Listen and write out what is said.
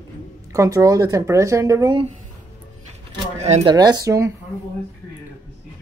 Control the temperature in the room and the restroom.